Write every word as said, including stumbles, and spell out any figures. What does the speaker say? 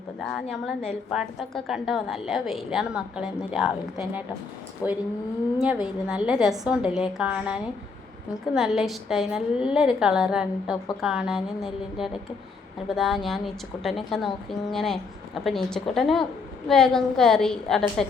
അപ്പോൾ ഇതാ നമ്മളെ നെൽപ്പാടത്തൊക്കെ കണ്ടോ, നല്ല വെയിലാണ് മക്കളെ ഇന്ന് രാവിലെ തന്നെ കേട്ടോ. പൊരിഞ്ഞ വെയിൽ, നല്ല രസമുണ്ടല്ലേ കാണാൻ. എനിക്ക് നല്ല ഇഷ്ടമായി, നല്ലൊരു കളറാണ് കേട്ടോ ഇപ്പോൾ കാണാൻ നെല്ലിന്റെ ഇടയ്ക്ക്. അപ്പോൾ ഇതാ ഞാൻ നീച്ചക്കുട്ടനൊക്കെ നോക്കി ഇങ്ങനെ. അപ്പോൾ നീച്ചക്കുട്ടന് വേഗം കയറി അവിടെ സെറ്റ്.